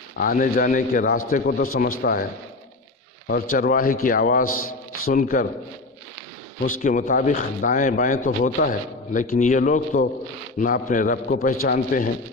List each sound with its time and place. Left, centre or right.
0.2 s a man's voice: left
3.3 s a man's voice: left
6.6 s a man's voice: left